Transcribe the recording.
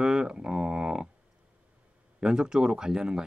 연속적으로 관리하는 거.